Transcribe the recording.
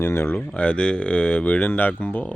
എന്നേ ഉള്ളൂ. അതായത് വീടുണ്ടാക്കുമ്പോൾ.